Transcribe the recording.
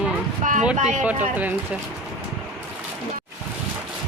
મોટી photo frame છે.